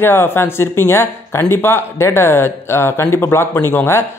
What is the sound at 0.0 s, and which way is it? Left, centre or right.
Speech, left.